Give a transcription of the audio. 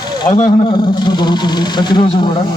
అవగాహన కల్పించడం జరుగుతుంది ప్రతిరోజు కూడా.